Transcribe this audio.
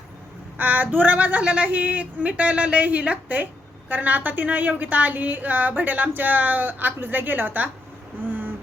दुरावा झालेला ही मिटायला लय ही लागते, कारण आता तिनं योगिता आली, भड्याला आमच्या अकलूजला गेला होता.